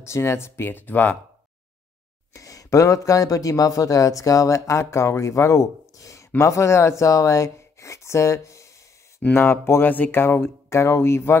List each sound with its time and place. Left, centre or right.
0.0 s speech: left
2.3 s speech: left
9.3 s speech: left